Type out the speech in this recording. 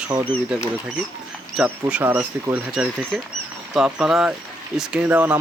সহযোগিতা করে থাকি চাঁদপুর শাহরাস্তি কোয়েল হ্যাচারি থেকে। তো আপনারা স্ক্রিনে দেওয়া।